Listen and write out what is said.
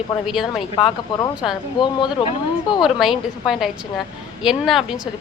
போன வீடியோ தான் நம்ம இன்றைக்கி பார்க்க போகிறோம். ஸோ போகும்போது ரொம்ப ஒரு மைண்ட் டிசப்பாயிண்ட் ஆயிடுச்சுங்க. என்ன அப்படின்னு சொல்லி.